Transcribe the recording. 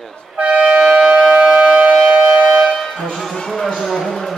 Proszę.